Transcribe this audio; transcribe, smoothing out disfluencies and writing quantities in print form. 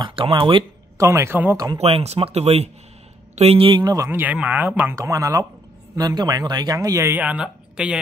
Cổng AUX, con này không có cổng quang Smart TV. Tuy nhiên nó vẫn giải mã bằng cổng analog, nên các bạn có thể gắn cái dây.